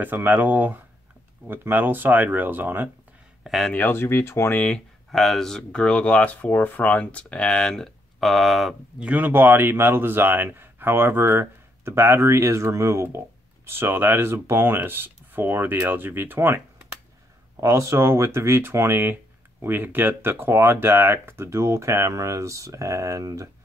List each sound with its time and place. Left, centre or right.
0.0 s speech: right
3.4 s speech: centre
3.7 s speech: left
4.6 s speech: centre
9.0 s speech: right
17.6 s speech: right